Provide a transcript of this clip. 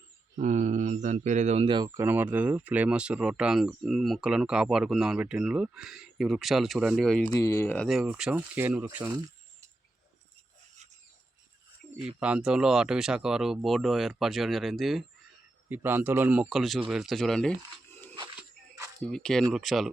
దాని పేరు ఏదో ఉంది కనబడుతుంది. ఫేమస్ రొటాంగ్ మొక్కలను కాపాడుకుందాం అని పెట్టిండ్రు. ఈ వృక్షాలు చూడండి, ఇది అదే వృక్షం, కేన్ వృక్షం. ఈ ప్రాంతంలో అటవీ శాఖ వారు బోర్డు ఏర్పాటు చేయడం జరిగింది. ఈ ప్రాంతంలోని మొక్కలు చూపెడితే చూడండి, ఇవి కేన్ వృక్షాలు.